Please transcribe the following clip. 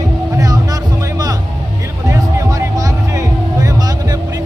અને આવનાર સમયમાં ભીલ પ્રદેશની અમારી માંગ છે તો એ માંગને પૂરી.